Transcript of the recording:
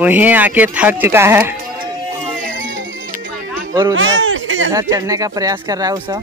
वहीं आके थक चुका है और उधर चढ़ने का प्रयास कर रहा है उसे।